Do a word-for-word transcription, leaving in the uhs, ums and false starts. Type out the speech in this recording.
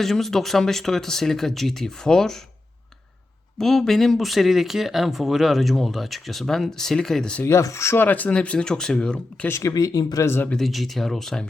Aracımız doksan beş Toyota Celica G T dört. Bu benim bu serideki en favori aracım oldu açıkçası. Ben Celica'yı da seviyorum. Ya şu araçların hepsini çok seviyorum. Keşke bir Impreza bir de G T R olsaymış.